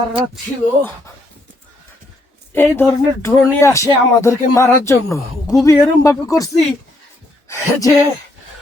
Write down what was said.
ছিল। এই ধরনের ড্রোনই আসে আমাদেরকে মারার জন্য। গুলি এরম ভাবে করছি যে।